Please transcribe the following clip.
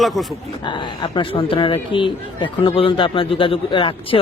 আপনার সন্তানেরা কি এখনো পর্যন্ত আপনার যোগাযোগ রাখছে?